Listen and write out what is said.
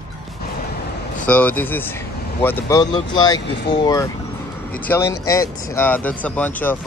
So this is what the boat looks like before detailing it. That's a bunch of